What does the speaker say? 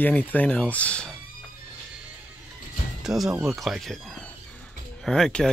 Anything else? Doesn't look like it. All right, guys.